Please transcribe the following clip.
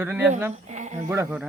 নিয়ে আসলাম। হ্যাঁ, গোড়াখোর।